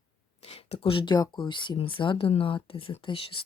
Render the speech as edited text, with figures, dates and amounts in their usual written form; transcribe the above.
Також дякую всім за донати, за те, що